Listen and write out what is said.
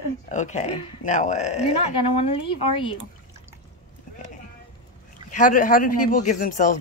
Okay, now what? You're not going to want to leave, are you? Okay. How do people give themselves